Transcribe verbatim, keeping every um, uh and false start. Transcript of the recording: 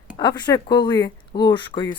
А вже коли ложкою.